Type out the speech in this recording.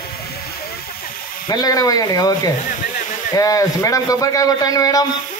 మెల్లగానే పోయండి. Okay, yes madam, కొబ్బరికాయ కొట్టండి మేడం.